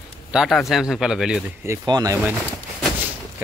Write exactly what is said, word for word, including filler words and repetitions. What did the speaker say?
Tata Samsung पहले भेली होती। एक फोन आयो मैंने।